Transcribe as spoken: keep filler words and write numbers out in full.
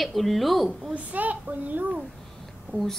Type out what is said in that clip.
उल्लू। ऊ से उल्लू। ऊ।